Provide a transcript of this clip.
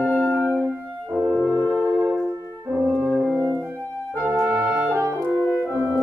(no speech)